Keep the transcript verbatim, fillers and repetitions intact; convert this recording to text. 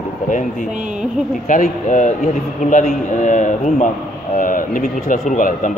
Diferente. Sim. E kari uh, iha dificuldade uh, rumah uh, nebi tu sira suruh kala.